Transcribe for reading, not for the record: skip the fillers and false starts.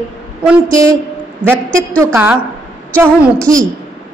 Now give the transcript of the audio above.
उनके व्यक्तित्व का चहुमुखी।